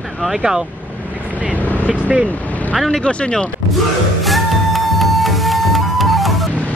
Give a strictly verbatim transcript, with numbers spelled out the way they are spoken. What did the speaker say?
Oh, ikaw? sixteen. sixteen. Anong negosyo nyo?